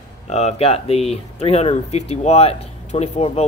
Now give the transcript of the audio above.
I've got the 350 watt 24 volt